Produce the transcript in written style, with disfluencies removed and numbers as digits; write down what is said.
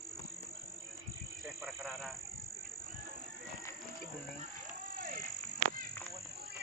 Sa para karara. Ibo ni.